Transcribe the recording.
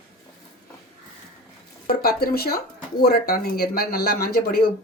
ஒரு 10 நிமிஷம் ஊறட்டும். நீங்கள் இது மாதிரி நல்லா மஞ்சள் பொடி.